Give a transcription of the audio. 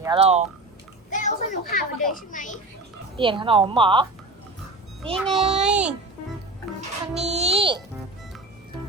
ดี๋ยวรอ ไปเอาขนมห่ามาเลยใช่ไหม เปลี่ยนขนมเหรอ นี่ไง อันนี้